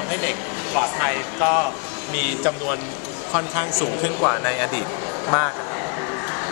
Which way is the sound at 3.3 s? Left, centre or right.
Right.